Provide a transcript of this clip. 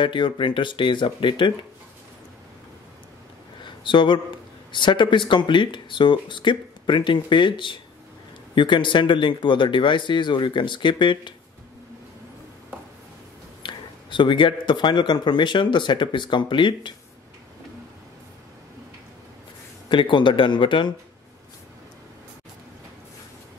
That your printer stays updated. So our setup is complete. So skip printing page. You can send a link to other devices or you can skip it. So we get the final confirmation, the setup is complete. Click on the done button.